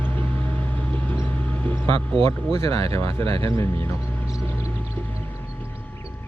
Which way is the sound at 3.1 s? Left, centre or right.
Left.